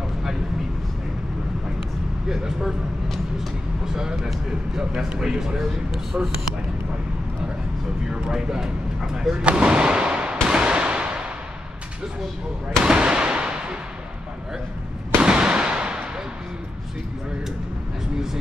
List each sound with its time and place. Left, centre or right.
2.2 s speech: centre
3.8 s speech: centre
6.1 s speech: right
8.1 s speech: centre
10.5 s gunshot: right
12.8 s a sound: right
15.2 s fireworks: right